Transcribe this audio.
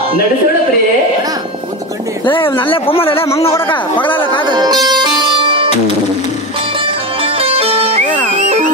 ನಡೆಸೋಣ ಪ್ರಿಯೆ. ನಲ್ಲೇ ಪೊಮ್ಮಲೆ ಮಂಗ ಕೊಡಕ ಪಗಲಲ್ಲ ಕಾದ.